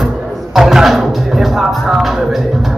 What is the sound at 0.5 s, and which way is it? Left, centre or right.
Music, centre.